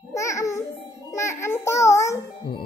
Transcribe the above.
Maam daun.